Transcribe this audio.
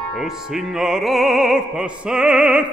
O singer of Persephone.